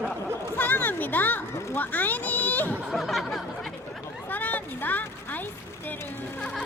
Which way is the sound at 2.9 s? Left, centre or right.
Centre.